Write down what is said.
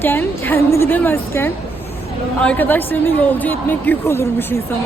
Kendi gidemezken arkadaşlarını yolcu etmek yük olurmuş insana.